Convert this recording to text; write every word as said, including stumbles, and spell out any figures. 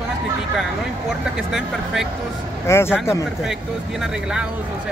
Critican, no importa que estén perfectos, que anden Exactamente. Perfectos, bien arreglados, o sea.